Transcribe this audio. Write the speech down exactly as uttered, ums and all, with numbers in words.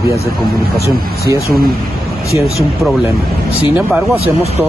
Vías de comunicación. Sí es un, sí es un problema. Sin embargo, hacemos todo.